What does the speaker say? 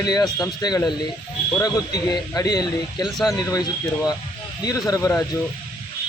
ಸಂಸ್ಥೆಗಳಲ್ಲಿ ಹೊರಗುತ್ತಿಗೆ ಅಡಿಯಲ್ಲಿ ಕೆಲಸ ನಿರ್ವಹಿಸುತ್ತಿರುವ ನೀರು ಸರಬರಾಜು.